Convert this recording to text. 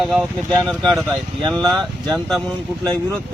गावातले बॅनर काढत आहेत. यांना जनता म्हणून कुठलाही विरोध.